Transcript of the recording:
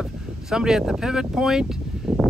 Somebody at the pivot point.